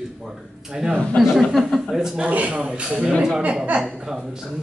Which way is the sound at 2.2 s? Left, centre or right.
Right.